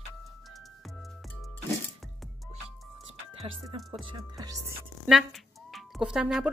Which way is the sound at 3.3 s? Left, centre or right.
Centre.